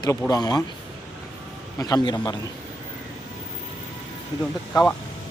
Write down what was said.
போடுவாங்களாம். நான் காமிக்கிறேன் பாருங்கள். இது வந்து கவா.